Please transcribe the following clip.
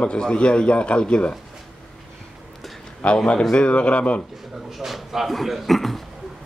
Στοιχεία για Χαλκίδα. Απομακρυνθείτε των γραμμών.